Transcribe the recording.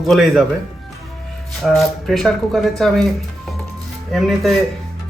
গলেই যাবে। আর প্রেশার কুকারের চেয়ে আমি এমনিতে